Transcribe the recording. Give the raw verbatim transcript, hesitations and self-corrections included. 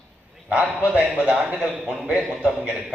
நாற்பது ஐம்பது ஆண்டுகளுக்கு முன்பே முத்தமிழர்.